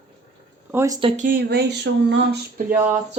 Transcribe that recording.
Ось такий вийшов наш пляцок.